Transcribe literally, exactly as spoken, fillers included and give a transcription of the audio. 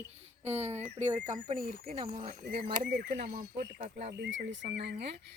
இப்படி ஒரு கம்பெனி இருக்குது, நம்ம இது மருந்து இருக்குது, நம்ம போட்டு பார்க்கலாம் அப்படின்னு சொல்லி சொன்னாங்க.